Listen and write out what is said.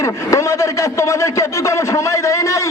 তোমাদের কাছে তোমাদেরকে এতটুকু সময় দেয় নাই।